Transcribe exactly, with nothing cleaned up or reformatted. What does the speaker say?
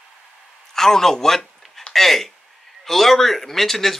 I don't know what. Hey, whoever mentioned this